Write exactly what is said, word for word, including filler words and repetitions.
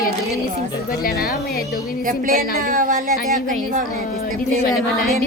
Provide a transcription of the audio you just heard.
या दोघींनी सिम्पल भरल्या ना, मग या दोघींनी सिम्पल त्या प्लेन लावली वाल्या त्या कमी आणि बाई भाव नाही. डिझाईनवाल्या भरल्या.